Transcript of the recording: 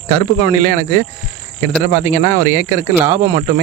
கருப்பு கவுனியில் எனக்கு கிட்டத்தட்ட பார்த்திங்கன்னா ஒரு ஏக்கருக்கு லாபம் மட்டுமே.